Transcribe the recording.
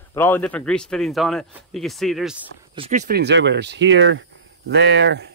But all the different grease fittings on it, you can see there's grease fittings everywhere. There's here, there,